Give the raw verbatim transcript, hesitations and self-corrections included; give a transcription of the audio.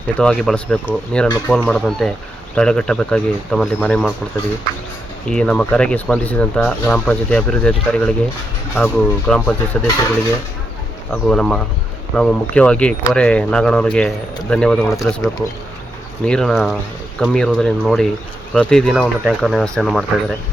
ಮಿತವಾಗಿ ಬಳಸಬೇಕು, ನೀರನ್ನು ಪೋಲು ಮಾಡದಂತೆ ತಡೆಗಟ್ಟಬೇಕಾಗಿ ತಮ್ಮಲ್ಲಿ ಮನವಿ ಮಾಡಿಕೊಳ್ತಿದ್ದೀವಿ. ಈ ನಮ್ಮ ಕರೆಗೆ ಸ್ಪಂದಿಸಿದಂಥ ಗ್ರಾಮ ಪಂಚಾಯತಿ ಅಭಿವೃದ್ಧಿ ಅಧಿಕಾರಿಗಳಿಗೆ ಹಾಗೂ ಗ್ರಾಮ ಪಂಚಾಯತ್ ಸದಸ್ಯರುಗಳಿಗೆ ಹಾಗೂ ನಮ್ಮ ನಾವು ಮುಖ್ಯವಾಗಿ ಕೋರೆ ನಾಗಣ್ಣವರಿಗೆ ಧನ್ಯವಾದಗಳನ್ನು ತಿಳಿಸಬೇಕು. ನೀರಿನ ಕಮ್ಮಿ ಇರುವುದರಿಂದ ನೋಡಿ ಪ್ರತಿದಿನ ಒಂದು ಟ್ಯಾಂಕರ್ನ ವ್ಯವಸ್ಥೆಯನ್ನು ಮಾಡ್ತಾಯಿದ್ದಾರೆ.